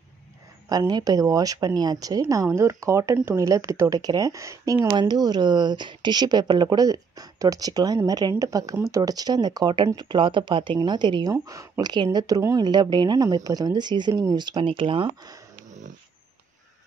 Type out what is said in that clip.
பாருங்கள், இப்போ இது வாஷ் பண்ணியாச்சு. நான் வந்து ஒரு காட்டன் துணியில் இப்படி துடைக்கிறேன். நீங்கள் வந்து ஒரு டிஷ்யூ பேப்பரில் கூட துடைச்சிக்கலாம். இந்த மாதிரி ரெண்டு பக்கமும் துடைச்சிட்டு அந்த காட்டன் கிளாத்தை பார்த்தீங்கன்னா தெரியும் உங்களுக்கு எந்த துருவும் இல்லை அப்படின்னா நம்ம இப்போ இது வந்து சீசனிங் யூஸ் பண்ணிக்கலாம்.